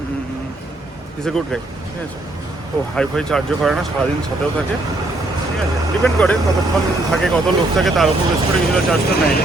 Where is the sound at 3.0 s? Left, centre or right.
Centre.